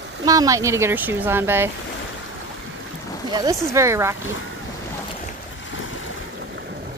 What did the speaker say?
Mom might need to get her shoes on, bae. Yeah, this is very rocky.